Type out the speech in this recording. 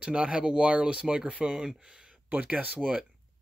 to not have a wireless microphone, but guess what?